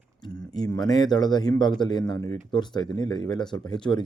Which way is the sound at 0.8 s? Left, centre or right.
Centre.